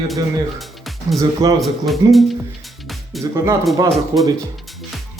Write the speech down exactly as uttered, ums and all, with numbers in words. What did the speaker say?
Я для них заклав закладну, і закладна труба заходить.